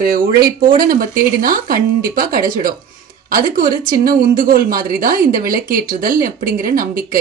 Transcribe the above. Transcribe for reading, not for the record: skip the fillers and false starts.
உழைப்போட நம்ம தேடினா கண்டிப்பா கிடைச்சிடும். அதுக்கு ஒரு சின்ன உந்துகோல் மாதிரி தான் இந்த விளக்கேற்றுதல் அப்படிங்கிற நம்பிக்கை.